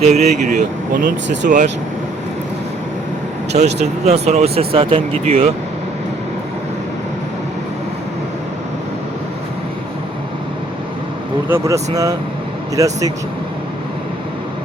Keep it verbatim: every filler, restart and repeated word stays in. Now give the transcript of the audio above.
Devreye giriyor. Onun sesi var. Çalıştırdıktan sonra o ses zaten gidiyor. Burada burasına plastik.